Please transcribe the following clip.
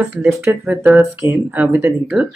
Just lift it with the skin, with the needle.